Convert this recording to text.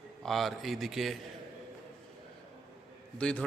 আর এইদিকে দুই।